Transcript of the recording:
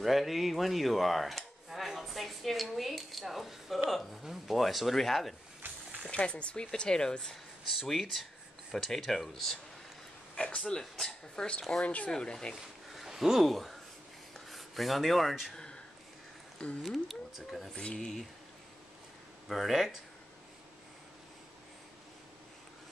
Ready when you are. All right, well, it's Thanksgiving week, so. Ugh. Oh boy, so what are we having? We'll try some sweet potatoes. Sweet potatoes. Excellent. Our first orange food, I think. Ooh. Bring on the orange. What's it gonna be? Verdict?